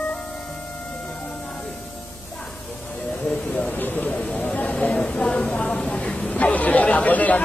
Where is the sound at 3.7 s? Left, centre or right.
Left; by 6.2 s centre.